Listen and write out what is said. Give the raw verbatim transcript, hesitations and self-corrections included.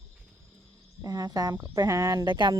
ไปหาสามไปหาได้กำ